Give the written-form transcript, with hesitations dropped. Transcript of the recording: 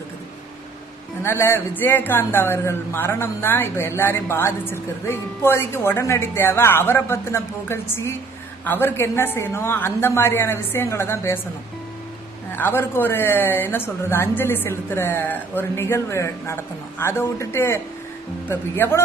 இருக்குது. அதனால விஜயகாந்த் அவர்கள் மரணம் தான் இப்ப எல்லாரையும் பாதிச்சிருக்கிறது. இப்போதைக்கு உடனடி தேவை அவரை பத்தின புகழ்ச்சி, அவருக்கு என்ன செய்யணும் அந்த மாதிரியான விஷயங்களை தான் பேசணும். அவருக்கு ஒரு என்ன சொல்றது அஞ்சலி செலுத்துற ஒரு நிகழ்வு நடத்தணும். அதை விட்டுட்டு இப்ப எவ்வளவு